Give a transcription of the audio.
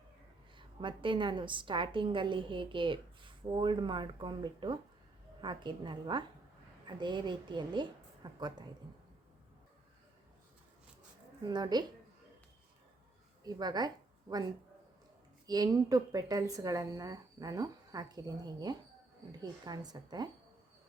ಮತ್ತು ನಾನು ಸ್ಟಾರ್ಟಿಂಗಲ್ಲಿ ಹೇಗೆ ಫೋಲ್ಡ್ ಮಾಡ್ಕೊಂಬಿಟ್ಟು ಹಾಕಿದ್ನಲ್ವ, ಅದೇ ರೀತಿಯಲ್ಲಿ ಹಾಕ್ಕೋತಾ ಇದ್ದೀನಿ. ನೋಡಿ, ಇವಾಗ ಒಂದು 8 ಪೆಟಲ್ಸ್ಗಳನ್ನು ನಾನು ಹಾಕಿದ್ದೀನಿ ಹೀಗೆ. ನೋಡಿ, ಹೀಗೆ ಕಾಣಿಸುತ್ತೆ.